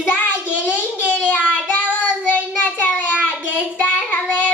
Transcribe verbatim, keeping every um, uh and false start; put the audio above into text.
Güzel gelin geliyor, davul zurna çalıyor, gençler halaya.